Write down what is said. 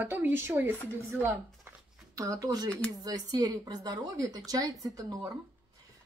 Потом еще я себе взяла тоже из серии про здоровье, это чай Цитонорм.